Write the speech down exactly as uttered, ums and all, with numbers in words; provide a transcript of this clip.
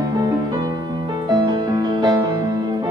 (no speech)